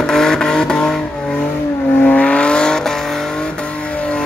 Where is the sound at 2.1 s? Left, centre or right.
Centre.